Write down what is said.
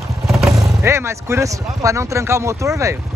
Ei, mas cuida pra não trancar o motor, velho.